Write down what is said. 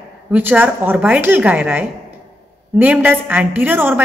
which are orbital gyri, named as anterior orbital.